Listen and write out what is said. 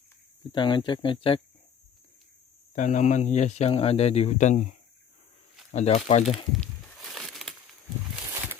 Kita ngecek-ngecek tanaman hias yang ada di hutan nih. Ada apa aja.